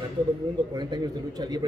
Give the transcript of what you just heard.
Todo el mundo, 40 años de lucha libre.